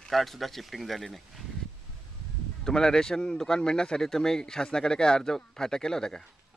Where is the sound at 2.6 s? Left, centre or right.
Centre.